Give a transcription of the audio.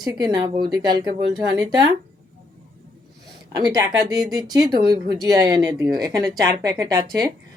কি না, বৌদি কালকে বলছো, অনিতা আমি টাকা দিয়ে দিচ্ছি, তুমি ভুজিয়া এনে দিও। এখানে 4 প্যাকেট আছে।